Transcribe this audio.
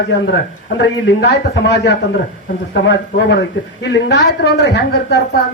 ಅಂದ್ರೆ ಈ ಲಿಂಗಾಯತ ಸಮಾಜ ಅಂತಂದ್ರ ಒಂದು ಸಮಾಜ ತಗೋಬಾರ್ದೈತಿ. ಈ ಲಿಂಗಾಯತರು ಅಂದ್ರೆ ಹೆಂಗ್ ಇರ್ತಾರಪ್ಪ?